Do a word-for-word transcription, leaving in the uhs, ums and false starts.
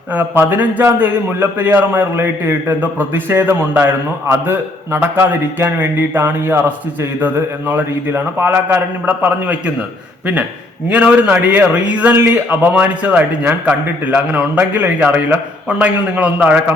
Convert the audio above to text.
പതിനഞ്ചാം തീയതി മുല്ലപ്പെരിയാറുമായി റിലേറ്റ് ചെയ്തിട്ട് എന്തോ പ്രതിഷേധമുണ്ടായിരുന്നു. അത് നടക്കാതിരിക്കാൻ വേണ്ടിയിട്ടാണ് ഈ അറസ്റ്റ് ചെയ്തത് എന്നുള്ള രീതിയിലാണ് പാലാക്കാരൻ ഇവിടെ പറഞ്ഞു വെക്കുന്നത്. പിന്നെ ഇങ്ങനെ ഒരു നടിയെ റീസൺലി അപമാനിച്ചതായിട്ട് ഞാൻ കണ്ടിട്ടില്ല. അങ്ങനെ ഉണ്ടെങ്കിൽ എനിക്കറിയില്ല. ഉണ്ടെങ്കിൽ നിങ്ങളൊന്ന് താഴെ.